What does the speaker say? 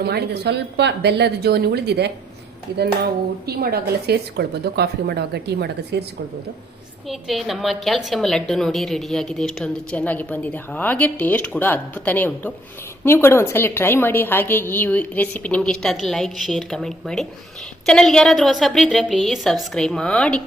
ಮಾಡಿದ ಸ್ವಲ್ಪ ಬೆಲ್ಲದ ಜೋನಿ ಉಳಿದಿದೆ. ಇದನ್ನು ನಾವು ಟೀ ಮಾಡುವಾಗೆಲ್ಲ ಸೇರಿಸಿಕೊಳ್ಬೋದು, ಕಾಫಿ ಮಾಡುವಾಗ, ಟೀ ಮಾಡುವಾಗ ಸೇರಿಸಿಕೊಳ್ಬೋದು. ಸ್ನೇಹಿತರೆ, ನಮ್ಮ ಕ್ಯಾಲ್ಸಿಯಂ ಲಡ್ಡು ನೋಡಿ ರೆಡಿಯಾಗಿದೆ. ಎಷ್ಟೊಂದು ಚೆನ್ನಾಗಿ ಬಂದಿದೆ. ಹಾಗೆ ಟೇಸ್ಟ್ ಕೂಡ ಅದ್ಭುತನೇ ಉಂಟು. ನೀವು ಕೂಡ ಒಂದ್ಸಲ ಟ್ರೈ ಮಾಡಿ. ಹಾಗೆ ಈ ರೆಸಿಪಿ ನಿಮಗೆ ಇಷ್ಟ ಆದರೆ like, share, comment ಮಾಡಿ. ಚಾನಲ್ಗೆ ಯಾರಾದರೂ ಹೊಸಬ್ರಿದ್ರೆ ಪ್ಲೀಸ್ ಸಬ್ಸ್ಕ್ರೈಬ್ ಮಾಡಿ.